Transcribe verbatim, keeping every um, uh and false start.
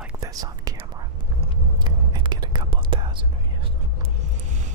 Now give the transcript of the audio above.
Like this on camera and get a couple thousand views.